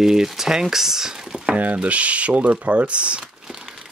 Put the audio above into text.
The tanks and the shoulder parts.